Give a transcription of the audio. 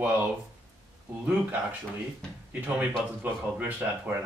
Luke actually, he told me about this book called Rich Dad Poor Dad.